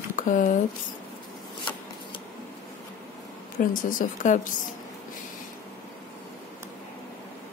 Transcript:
Cups, Princess of Cups.